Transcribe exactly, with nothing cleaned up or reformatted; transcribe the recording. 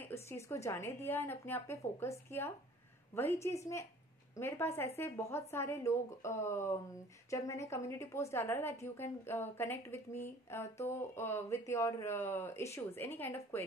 उस चीज़ को जाने दिया एंड अपने आप पे फोकस किया। वही चीज़ में मेरे पास ऐसे बहुत सारे लोग, जब मैंने कम्युनिटी पोस्ट डाला that you can connect with me तो with your issues, any kind of query.